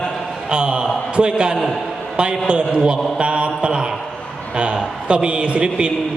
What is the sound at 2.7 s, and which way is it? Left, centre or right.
A man's voice, right.